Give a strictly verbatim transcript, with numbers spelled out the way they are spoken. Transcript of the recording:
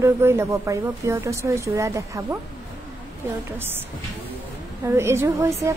কৰি ল'ব পাৰিব। পিয়ৰ টচৰ যোৰা দেখাব, পিয়ৰ টচ। আৰু এইযোৰ হৈছে।